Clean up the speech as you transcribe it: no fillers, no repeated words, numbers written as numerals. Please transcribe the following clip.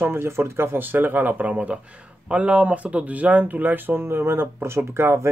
Διαφορετικά θα σας έλεγα άλλα πράγματα. Αλλά με αυτό το design, τουλάχιστον εμένα προσωπικά δεν